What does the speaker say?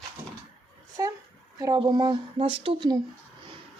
Все, робимо наступну.